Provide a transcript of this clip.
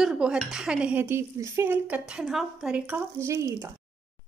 جربوا هاد الطحانه هذه بالفعل كطحنها بطريقة جيدة.